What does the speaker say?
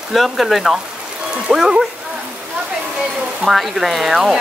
เริ่มกันเลยเนาะ อุ้ยอุ้ย มาอีกแล้ว